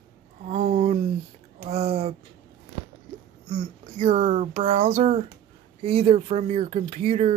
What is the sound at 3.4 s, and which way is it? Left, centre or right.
Speech, right.